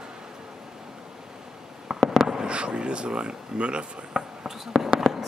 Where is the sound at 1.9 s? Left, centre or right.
Centre.